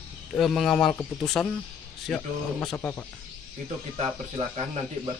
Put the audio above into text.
Mengawal keputusan siap Mas apa Pak? Itu kita persilakan nanti.